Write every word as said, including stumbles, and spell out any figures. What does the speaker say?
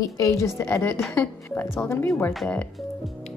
Ages to edit, but it's all gonna be worth it.